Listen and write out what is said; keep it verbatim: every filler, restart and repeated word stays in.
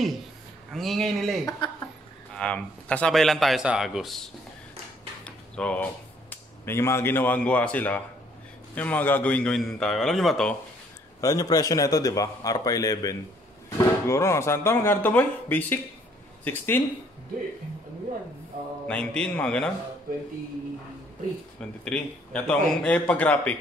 Ang ingay nila eh. Um, kasabay lang tayo sa Agos. So, may mga ginawang-gawa sila. May mga gagawin-gawin din tayo. Alam niyo ba to? Alam niyo presyo na ito, di ba? R P eleven. Siguro, saan to? Magkano to, boy? Basic? sixteen? Hindi. Ano yan? Uh, nineteen, mga ganun? twenty-three. twenty-three. Ito ang eh, pag-graphic.